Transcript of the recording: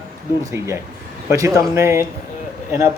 દૂર થઈ જાય. પછી તમને એના.